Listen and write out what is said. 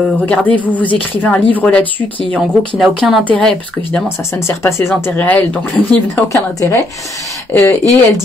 Regardez, vous vous écrivez un livre là-dessus qui, en gros, qui n'a aucun intérêt, parce qu'évidemment, ça ne sert pas ses intérêts à elle, donc le livre n'a aucun intérêt. Et elle